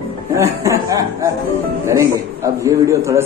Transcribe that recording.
करेंगे। अब ये वीडियो थोड़ा।